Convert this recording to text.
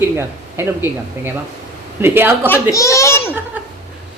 กินกันให้นมกินกันเป็นไงบ้าง เดี๋ยวก่อนดิ กิน